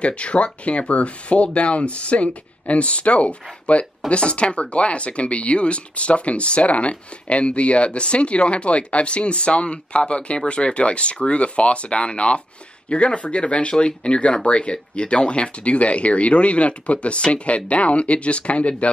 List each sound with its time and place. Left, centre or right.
0.0 s speech: left